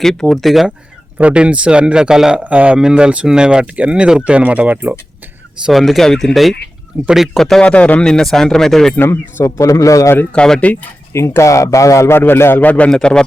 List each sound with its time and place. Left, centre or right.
0.0 s speech: centre
1.2 s speech: right
2.4 s speech: right
2.7 s speech: centre; by 4.9 s right
5.7 s speech: centre
6.9 s speech: right
7.3 s speech: centre
7.6 s speech: left
8.0 s speech: centre
9.4 s speech: left
10.3 s speech: centre
11.1 s speech: left
12.5 s speech: left
12.9 s speech: centre